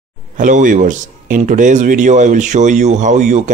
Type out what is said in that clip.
Hello viewers, in today's video I will show you how you